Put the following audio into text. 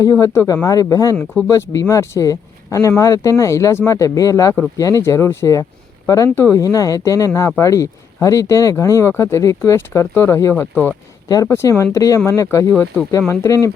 કહ્યું હતું કે મારી બહેન ખૂબ જ બીમાર છે અને મારે તેના ઈલાજ માટે 2 લાખ રૂપિયાની જરૂર છે, પરંતુ હિનાએ તેને ના પાડી. હરી તેને ઘણી વખત રિક્વેસ્ટ કરતો રહ્યો હતો. ત્યાર પછી મંત્રીએ મને કહ્યું હતું કે મંત્રીની.